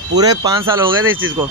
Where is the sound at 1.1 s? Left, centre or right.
Right.